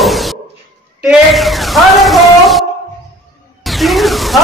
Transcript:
ते हा देखो, तीन।